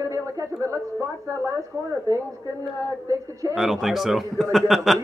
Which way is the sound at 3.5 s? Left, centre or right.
Centre.